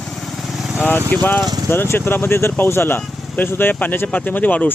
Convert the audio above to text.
किंवा धरण क्षेत्रामध्ये जर पाऊस आला तरीसुद्धा या पाण्याच्या पातळीमध्ये वाढ होऊ.